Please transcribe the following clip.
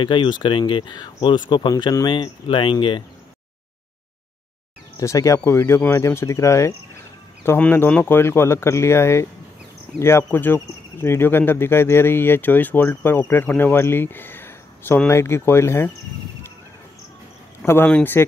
का यूज़ करेंगे और उसको फंक्शन में लाएंगे। जैसा कि आपको वीडियो के माध्यम से दिख रहा है, तो हमने दोनों कॉइल को अलग कर लिया है। ये आपको जो वीडियो के अंदर दिखाई दे रही है 24 वोल्ट पर ऑपरेट होने वाली सोलनॉइड की कॉइल है। अब हम इसे